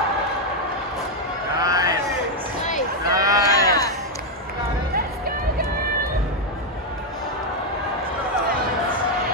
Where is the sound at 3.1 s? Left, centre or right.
Centre.